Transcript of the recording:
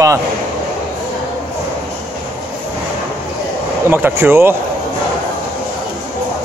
음악 다큐.